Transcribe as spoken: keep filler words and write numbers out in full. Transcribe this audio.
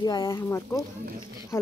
आया है हमारे को।